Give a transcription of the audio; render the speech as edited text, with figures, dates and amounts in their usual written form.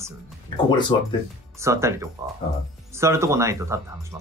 すよね。ここで座って。座ったりとか、座るとこないと立って話します。